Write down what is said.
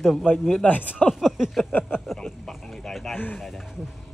ទៅបាច់មានដៃសោះ ចង់បាក់មានដៃដៃដៃ។